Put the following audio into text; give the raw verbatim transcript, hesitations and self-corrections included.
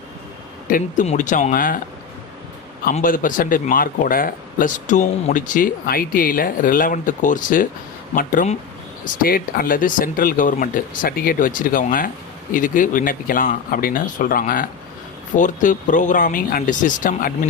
Tenth முடித்தவங்க ஐம்பது percentage மார்க்கோட plus two முடித்து ஐடிஐயில் ரிலவெண்ட் கோர்ஸு மற்றும் ஸ்டேட் அல்லது central government certificate வச்சுருக்கவங்க இதுக்கு விண்ணப்பிக்கலாம் அப்படின்னு சொல்கிறாங்க. Fourth, programming and system admini.